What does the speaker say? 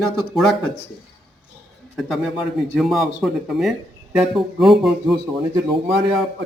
તો થોડાક જ છે. તમે અમારા મ્યુઝિયમમાં આવશો એટલે તમે ત્યાં તો ઘણું પણ જોશો. અને જે નવમા.